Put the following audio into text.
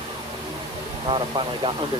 Prada finally got under.